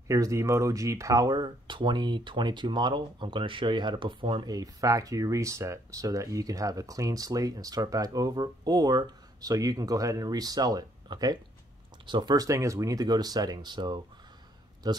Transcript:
Here's the Moto G Power 2022 model. I'm going to show you how to perform a factory reset so that you can have a clean slate and start back over, or so you can go ahead and resell it. Okay? So first thing is we need to go to settings. So let's